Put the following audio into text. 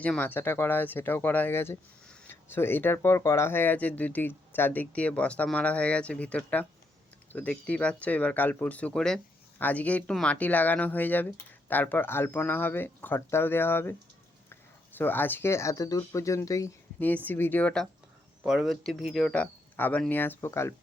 যে মাচাটা করা হয় সেটাও করা হয়ে গেছে। সো এটার পর করা হয়ে গেছে দুদিক চারদিক দিয়ে বস্তা মারা হয়ে গেছে ভিতরটা। তো দেখতেই পাচ্ছ। এবার কাল পরশু করে আজকে একটু মাটি লাগানো হয়ে যাবে, তারপর আলপনা হবে, খড়তাও দেওয়া হবে। সো আজকে এত দূর পর্যন্তই নিয়ে এসেছি ভিডিওটা। পরবর্তী ভিডিওটা আবার নিয়ে আসবো কাল।